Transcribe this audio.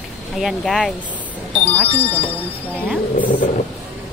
Ayan guys, ito ang aking dalawang friends.